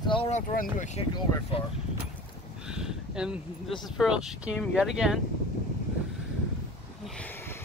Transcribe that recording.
It's all wrapped around you. I can't go very far. And this is Pearl. She came yet again.